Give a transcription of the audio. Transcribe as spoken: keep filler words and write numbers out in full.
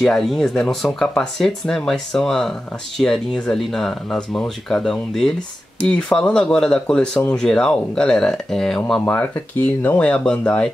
Tiarinhas, né? Não são capacetes, né? Mas são a, as tiarinhas ali na, nas mãos de cada um deles. E falando agora da coleção no geral, galera, é uma marca que não é a Bandai.